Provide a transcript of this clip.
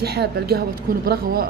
حابة القهوة تكون برغوة.